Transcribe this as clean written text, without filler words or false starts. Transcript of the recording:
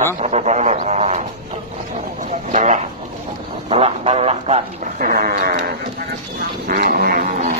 Telah melelahkan.